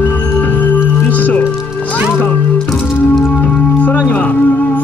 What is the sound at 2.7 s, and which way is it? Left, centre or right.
Music, centre.